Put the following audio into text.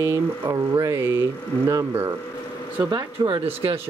Array number. So back to our discussion.